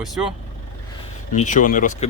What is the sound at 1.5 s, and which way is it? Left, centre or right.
Speech, left.